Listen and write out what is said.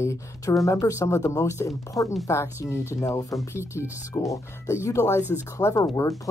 To remember some of the most important facts you need to know from PT school that utilizes clever wordplay.